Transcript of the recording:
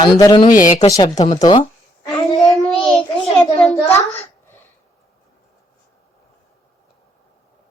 అందరూ ఏకశబ్దముతో. అందరూ ఏకశబ్దంతో.